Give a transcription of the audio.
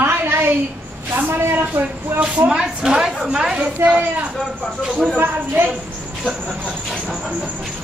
Mai lai, tama le ala koe pue o ko. Mai, mai, mai. E se ku fa lei.